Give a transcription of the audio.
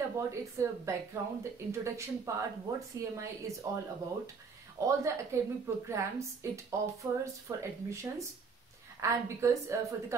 About its background, the introduction part, what CMIE is all about, all the academic programs it offers for admissions, and because for the